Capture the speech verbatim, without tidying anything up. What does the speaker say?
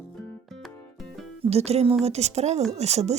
Дотримуватись правил особистої.